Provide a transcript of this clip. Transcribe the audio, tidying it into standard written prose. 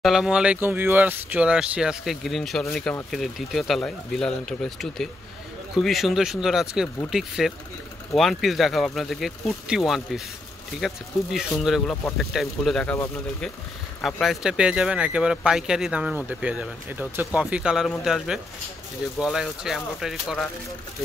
আসসালামু আলাইকুম ভিউয়ার্স, চলে আসছি আজকে গ্রিন স্মরণিকা মার্কেটের দ্বিতীয় তলায় বিলাল এন্টারপ্রাইজ 2-তে। খুবই সুন্দর সুন্দর আজকে বুটিক্সের ওয়ান পিস দেখাবো আপনাদেরকে, কুর্তি ওয়ান পিস, ঠিক আছে? খুবই সুন্দর এগুলো, প্রত্যেকটা আমি খুলে দেখাবো আপনাদেরকে। আর প্রাইসটা পেয়ে যাবেন একেবারে পাইকারি দামের মধ্যে পেয়ে যাবেন। এটা হচ্ছে কফি কালারের মধ্যে আসবে, এই যে গলায় হচ্ছে এমব্রয়ডারি করা, এই।